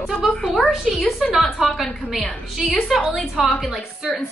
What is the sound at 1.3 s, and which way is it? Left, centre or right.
A woman's voice, centre.